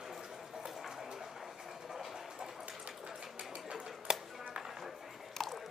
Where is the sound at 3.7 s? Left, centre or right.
Right.